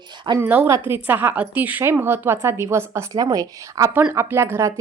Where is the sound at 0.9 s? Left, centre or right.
Right.